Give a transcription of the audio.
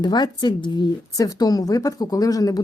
22. Це в тому випадку, коли вже не буде.